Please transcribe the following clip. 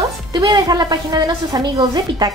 Te voy a dejar la página de nuestros amigos de Pitaco.